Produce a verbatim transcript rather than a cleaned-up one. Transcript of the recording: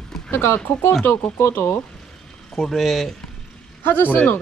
だからこことこことこれ外すの。